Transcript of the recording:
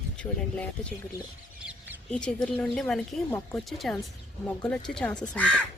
చూడండి లేత చిగుర్లు. ఈ చిగుర్ల నుండి మనకి మొగ్గలు వచ్చే ఛాన్సెస్ ఉంటాయి.